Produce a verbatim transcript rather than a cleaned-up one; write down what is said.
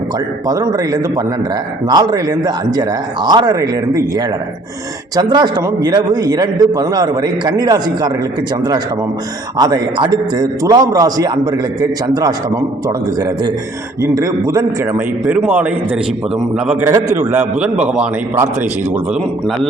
பதினொன்றரைலேருந்து பன்னெண்டரை, நாலரைலேருந்து அஞ்சரை, ஆறரைலேருந்து ஏழரை. சந்திராஷ்டமம் இரவு இரண்டு பதினாறு வரை கன்னிராசிக்காரர்களுக்கு சந்திராஷ்டமம். அதை அடுத்து துலாம் ராசி அன்பர்களுக்கு சந்திராஷ்டமம் தொடங்குகிறது. இன்று புதன்கிழமை பெருமாளை தரிசிப்பதும் நவகிரகத்தில் உள்ள புதன் பகவானை பிரார்த்தனை செய்து கொள்வதும் நல்ல.